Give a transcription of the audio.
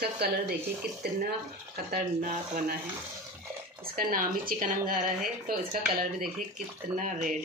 इसका कलर देखिए कितना खतरनाक बना है। इसका नाम ही चिकन अंगारा है, तो इसका कलर भी देखिए कितना रेड।